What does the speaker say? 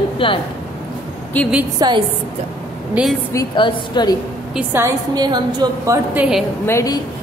Plant. कि which science deals with a study, कि science में हम जो पढ़ते हैं।